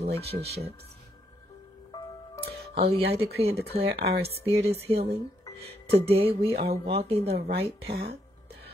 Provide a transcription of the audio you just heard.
Relationships. Hallelujah. I decree and declare our spirit is healing. Today we are walking the right path.